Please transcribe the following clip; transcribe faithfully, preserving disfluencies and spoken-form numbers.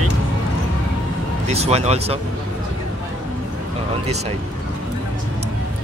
This one also. Uh, on this side.